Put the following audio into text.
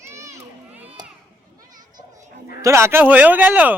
তোর আঁকা হয়েও গেল?